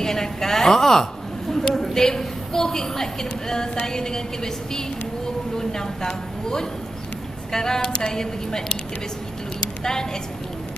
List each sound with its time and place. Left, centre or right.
0.0 s a woman's voice: centre
5.6 s speech: centre
9.6 s a sound: left